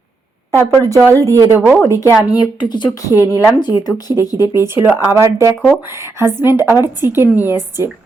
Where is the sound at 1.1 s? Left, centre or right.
Right.